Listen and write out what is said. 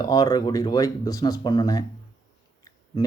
6.5 கோடி ரூபாய்க்கு பிஸ்னஸ் பண்ணினேன்.